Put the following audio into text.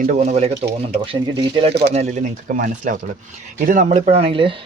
പോകുന്ന പോലെയൊക്കെ തോന്നുന്നുണ്ട്. പക്ഷേ എനിക്ക് ഡീറ്റെയിൽ ആയിട്ട് പറഞ്ഞാലല്ലേ നിങ്ങൾക്കൊക്കെ മനസ്സിലാവത്തുള്ളൂ. ഇത് നമ്മളിപ്പോഴാണെങ്കിൽ